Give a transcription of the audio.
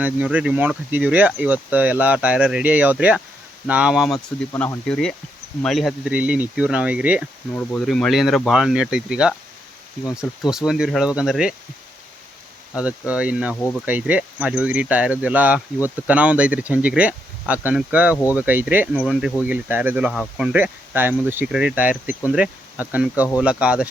ನೋಡ್ರಿ, ರಿಮೋಟ್ ಹಾಕಿದೀವಿ ರೀ. ಇವತ್ತು ಎಲ್ಲ ಟೈರ ರೆಡಿ ಆಗ್ಯಾವತ್ರಿ. ನಾವ ಮತ್ತು ಸುದೀಪನ ಹೊಂಟೀವ್ರಿ. ಮಳಿ ಹತ್ತಿದ್ರಿ, ಇಲ್ಲಿ ನಿಂತೀವ್ರಿ ನಾವೀಗ ರೀ. ನೋಡ್ಬೋದು ರೀ, ಮಳಿ ಅಂದ್ರೆ ಭಾಳ ನೆಟ್ ಐತ್ರಿ ಈಗ. ಈಗ ಒಂದು ಸ್ವಲ್ಪ ತೋರ್ಸ್ಬಂದೀವ್ರಿ ಹೇಳ್ಬೇಕಂದ್ರೆ ರೀ. ಅದಕ್ಕೆ ಇನ್ನು ಹೋಗ್ಬೇಕಾಯ್ತ್ರಿ. ಅಲ್ಲಿ ಹೋಗಿ ರೀ ಟೈರದೆಲ್ಲ ಇವತ್ತು ಕನ ಒಂದು ಐತ್ರಿ ಸಂಜಿಗೆ ರೀ. ಆ ಕನಕ್ಕೆ ಹೋಗ್ಬೇಕಾಯ್ತ್ರಿ. ನೋಡೋಣ್ರಿ, ಹೋಗಿ ಇಲ್ಲಿ ಟೈರದೆಲ್ಲ ಹಾಕೊಂಡ್ರಿ. ಟೈಮದು ಸಿಕ್ಕ್ರಿ ಟೈರ್ ತಿಕ್ಕೊಂಡ್ರಿ ಆ ಕನಕ ಹೋಗ್ಲಕ್ಕ ಆದಷ್ಟು.